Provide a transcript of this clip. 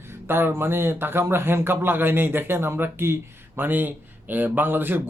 তার মানে তাকে আমরা হ্যান্ডকাপ লাগাই নেই। দেখেন আমরা কি মানে বাংলাদেশের।